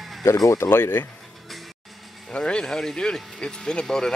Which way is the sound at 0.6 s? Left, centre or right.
Left.